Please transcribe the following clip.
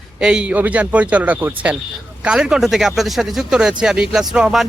এই অভিযান পরিচালনা করছেন। কালের কণ্ঠ থেকে আপনাদের সাথে যুক্ত রয়েছে আমি ইখলাস রহমান।